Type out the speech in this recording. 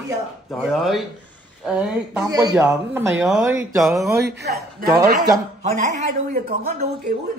Trời ơi. Ê, tao không có giỡn đó mày ơi. Trời ơi. Trời ơi, chăm. Hồi nãy hai đuôi giờ còn có đuôi kiểu.